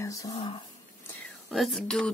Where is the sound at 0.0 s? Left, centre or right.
Centre.